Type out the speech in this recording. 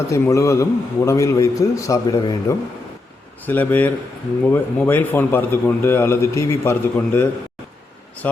முழுவதும் உணவில் வைத்து சாப்பிட வேண்டும். சில பேர் மொபைல் ஃபோன் பார்த்து கொண்டு அல்லது டிவி பார்த்து கொண்டு.